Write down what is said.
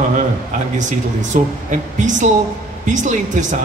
angesiedelt ist. So ein bisschen interessant.